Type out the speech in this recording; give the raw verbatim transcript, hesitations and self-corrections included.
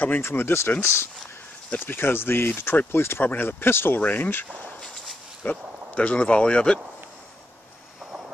Coming from the distance. That's because the Detroit Police Department has a pistol range. Oh, there's another volley of it.